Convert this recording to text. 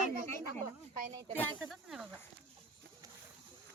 ते ऐकतच नाही बाबा.